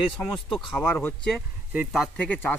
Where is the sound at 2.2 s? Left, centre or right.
Centre.